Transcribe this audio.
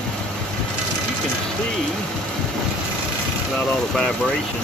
You can see without all the vibration.